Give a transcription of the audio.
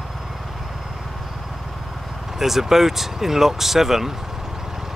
There's a boat in Lock 7.